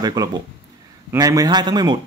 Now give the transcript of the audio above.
Về câu lạc bộ. Ngày 12 tháng 11,